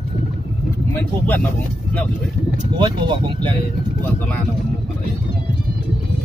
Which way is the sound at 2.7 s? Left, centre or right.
Right.